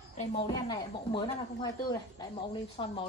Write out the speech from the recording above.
Đây màu đen này, mẫu mới năm 2024 này. Đấy, mẫu lên son màu.